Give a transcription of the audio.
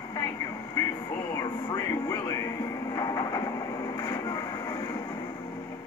Thank you. Before Free Willy.